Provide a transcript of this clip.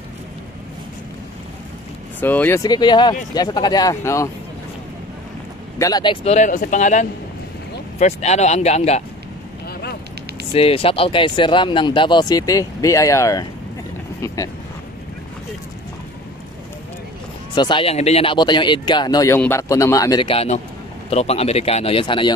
So, yun, sige kuya ha. Diyan sa taka diya. Oo. Gala the Explorer, unsay pangalan? First ano, Angga Angga. Si shout out kay Sir Ram ng Davao City, BIR. So sayang hindi niya naabutan yung EDCA, no, yung barko ng mga Amerikano, tropang Amerikano. Yun sana yung